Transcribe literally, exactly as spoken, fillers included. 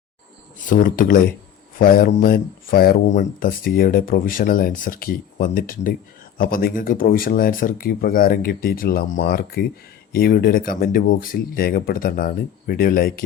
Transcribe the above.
സുഹൃത്തുക്കളെ, fireman, firewoman തസ്തികയുടെ provisional answer key വന്നിട്ടുണ്ട്. അപ്പോൾ നിങ്ങൾക്ക് provisional answer key പ്രകാരം കിട്ടിയിട്ടുള്ള മാർക്ക് ഈ വീഡിയോയുടെ കമൻറ്റ് ബോക്സിൽ രേഖപ്പെടുത്തേണ്ടതാണ്. Video like.